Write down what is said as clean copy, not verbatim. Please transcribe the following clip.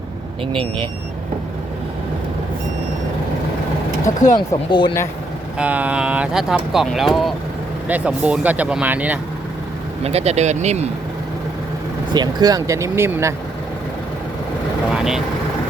นิ่งๆอย่างงี้ ถ้าเครื่องสมบูรณ์นะ ถ้าทำกล่องแล้วได้สมบูรณ์ก็จะประมาณนี้นะ มันก็จะเดินนิ่ม เสียงเครื่องจะนิ่มๆนะ ประมาณนี้